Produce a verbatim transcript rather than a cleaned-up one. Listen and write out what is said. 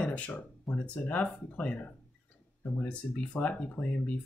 In F sharp. When it's in F, you play in F. And when it's in B flat, you play in B.